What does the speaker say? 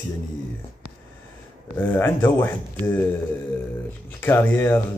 يعني عندها واحد ال carrière.